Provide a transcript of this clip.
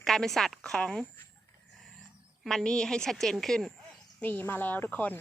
กลายเป็นสัตว์ของ money ให้ชัดเจนขึ้น นี่มาแล้วทุกคน